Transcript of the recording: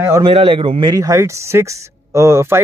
और मेरा leg room, मेरी हाइट 5।